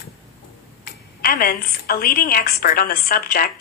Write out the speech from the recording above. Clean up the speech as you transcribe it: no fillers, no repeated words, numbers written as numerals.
Emmons, a leading expert on the subject,